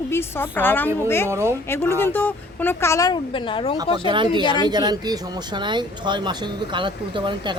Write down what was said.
খুবই সফট, আরাম হবে। এগুলো কিন্তু কোনো কালার উঠবে না, রং কষ একদম গ্যারান্টি, সমস্যা নাই। 6 মাসে যদি কালার তুলতে পারেন টাকা।